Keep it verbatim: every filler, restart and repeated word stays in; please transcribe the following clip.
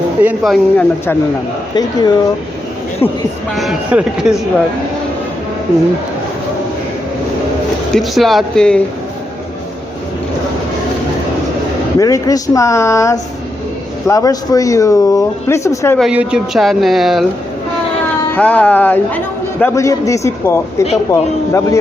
Ayan po ang ano, channel namin. Thank you. Merry Christmas. Mhm. Dito sila ate. Merry Christmas! Flowers for you. Please subscribe our YouTube channel. Hi! W F D C po. Ito po. W.